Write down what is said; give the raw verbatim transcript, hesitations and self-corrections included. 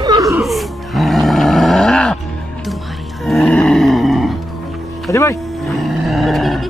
अजय भाई।